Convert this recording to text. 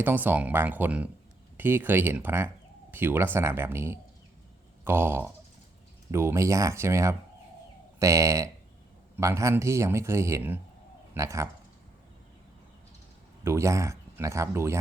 ต้องส่องบางคนที่เคยเห็นพระผิวลักษณะแบบนี้ ก็ ดูไม่ยากใช่ไหมครับ แต่ บางท่านที่ยังไม่เคยเห็น นะครับ ดูยากนะครับดูยาก